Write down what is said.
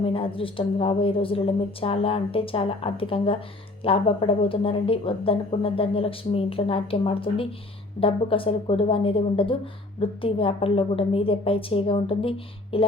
అదృష్టం రాబోయే రోజులలో మీరు చాలా అంటే చాలా ఆర్థికంగా లాభపడబోతున్నారండి. వద్దనుకున్న ధన్యలక్ష్మి ఇంట్లో నాట్యం ఆడుతుంది. డబ్బుకు అసలు కొదువ అనేది ఉండదు. వృత్తి వ్యాపారంలో కూడా మీదే పై చేయిగా ఉంటుంది. ఇలా.